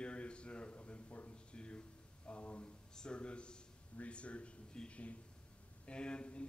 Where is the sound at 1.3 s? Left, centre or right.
Left.